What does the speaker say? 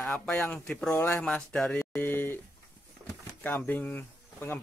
Apa yang diperoleh, Mas, dari kambing?